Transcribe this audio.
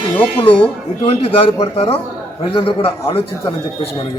యువకులు ఎటువంటి దారి పడతారో ప్రజలందరూ కూడా ఆలోచించాలని చెప్పేసి మనం.